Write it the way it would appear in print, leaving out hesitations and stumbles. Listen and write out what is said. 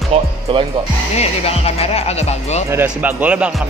Kok, cobain kok. Ini di belakang kamera agak bagol. Ini ada si bagol di belakang.